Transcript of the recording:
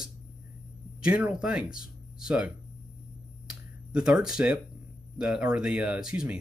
General things. So the third step,